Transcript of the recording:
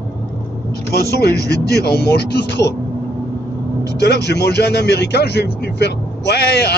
De toute façon, je vais te dire, on mange tous trop. Tout à l'heure, j'ai mangé un Américain, je vais venu faire. Ouais,